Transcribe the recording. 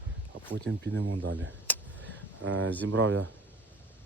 А потім підемо далі. Зібрав я.